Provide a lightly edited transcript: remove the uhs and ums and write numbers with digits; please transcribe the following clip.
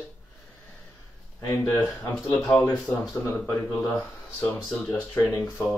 And I'm still a powerlifter, I'm still not a bodybuilder, so I'm still just training for